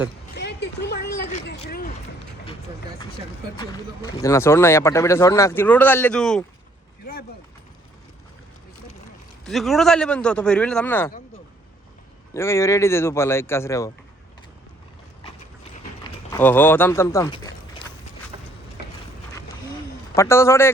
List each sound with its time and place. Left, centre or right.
0.3 s a sound: left
1.5 s speech: left
3.6 s speech: centre
7.0 s speech: left
9.4 s a man's voice: centre
12.3 s speech: centre
16.3 s speech: centre
20.1 s speech: centre